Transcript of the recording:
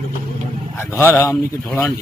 आ घर है हमनी के ढोलंडी।